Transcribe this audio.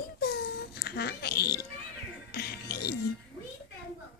Hi. Hi.